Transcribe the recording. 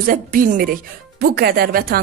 Dözə bilmirik. Bu qədər vətən.